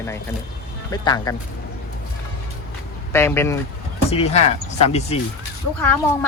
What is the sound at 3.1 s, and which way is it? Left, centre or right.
Speech, centre.